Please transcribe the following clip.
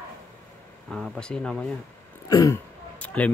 Apa sih namanya?